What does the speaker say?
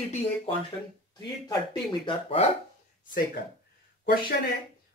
है constant 330 meter per second. Question है।